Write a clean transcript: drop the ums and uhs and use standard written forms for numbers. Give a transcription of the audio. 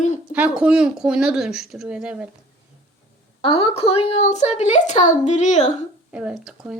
Ha, koyuna dönüştürüyor, evet. Ama koyun olsa bile saldırıyor. Evet, koyun.